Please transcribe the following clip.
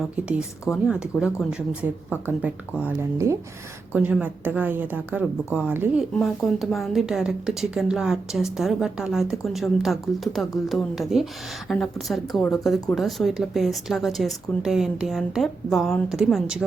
తీసుకొని అది కూడా కొంచెం సేపు పక్కన పెట్టుకోవాలండి. కొంచెం మెత్తగా అయ్యేదాకా రుబ్బుకోవాలి. మా కొంతమంది డైరెక్ట్ చికెన్లో యాడ్ చేస్తారు, బట్ అలా అయితే కొంచెం తగులుతూ తగులుతూ ఉంటుంది అండ్ అప్పుడు సరిగ్గా ఉడకదు కూడా. సో ఇట్లా పేస్ట్ లాగా చేసుకుంటే ఏంటి అంటే బాగుంటుంది, మంచిగా.